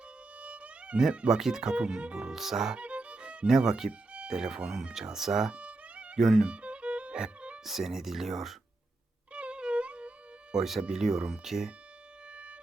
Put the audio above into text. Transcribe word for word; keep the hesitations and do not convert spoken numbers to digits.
Ne vakit kapım vurulsa, ne vakit telefonum çalsa, gönlüm hep seni diliyor. Oysa biliyorum ki.